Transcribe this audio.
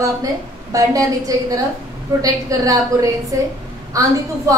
आपने, बेंड है नीचे की तरफ, प्रोटेक्ट कर रहा है आपको रेन से। आंधी तूफान।